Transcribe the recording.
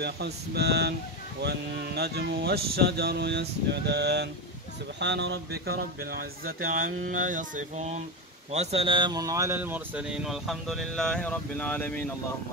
بحسبان والنجم والشجر يسجدان. سبحان ربك رب العزة عما يصفون وسلام على المرسلين والحمد لله رب العالمين. اللهم.